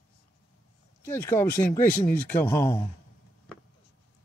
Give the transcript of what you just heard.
Judge called me saying Grayson needs to come home.